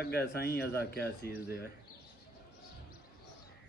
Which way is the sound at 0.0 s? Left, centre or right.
Left.